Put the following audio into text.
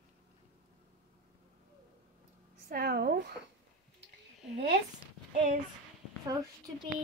So, this is supposed to be